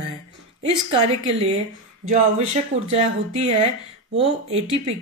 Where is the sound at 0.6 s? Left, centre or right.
Centre.